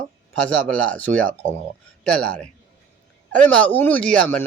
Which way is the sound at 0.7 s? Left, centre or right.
Centre.